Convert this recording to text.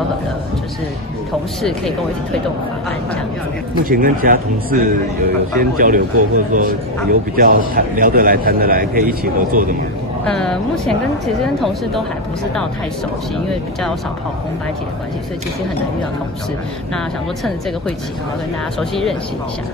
合的，就是同事可以跟我一起推动法案这样子。目前跟其他同事有先交流过，或者说有比较聊得来、谈得来，可以一起合作的吗？目前其实跟同事都还不是到太熟悉，因为比较少跑红白帖的关系，所以其实很难遇到同事。那想说趁着这个会期，好好跟大家熟悉认识一下。